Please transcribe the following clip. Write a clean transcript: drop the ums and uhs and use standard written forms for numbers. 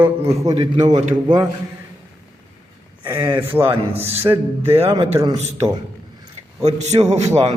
Виходить нова труба, фланець, все діаметром 100. От цього фланцу.